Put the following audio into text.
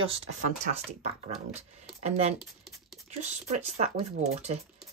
Just a fantastic background. And then just spritz that with water.